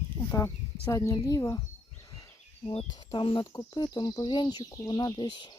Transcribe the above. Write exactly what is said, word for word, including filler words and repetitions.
Та задня ліва. От, там над копитом по венчику вона десь.